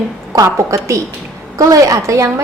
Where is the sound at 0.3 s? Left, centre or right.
Right.